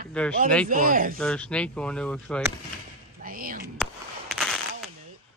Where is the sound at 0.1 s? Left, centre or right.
Centre.